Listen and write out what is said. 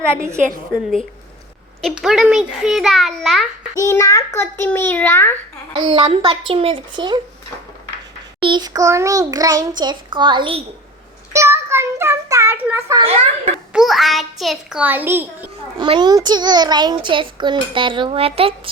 Ready చేస్తుంది. ఇప్పుడు mixie దాల్లా పుదీనా, కొత్తిమీర, అల్లం, పచ్చిమిర్చి తీసుకొని గ్రైండ్ చేసుకోవాలి. ఇందులో కొంచెం చాట్ మసాలా, ఉప్పు యాడ్ చేసుకోవాలి. మంచిగా గ్రైండ్ చేసుకున్న తర్వాత.